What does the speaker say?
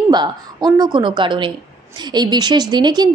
কিংবা অন্য কোনো কারণে। এই বিশেষ দিনে কিন্তু।